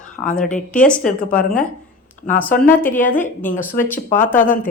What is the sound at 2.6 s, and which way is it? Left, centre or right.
Speech, centre.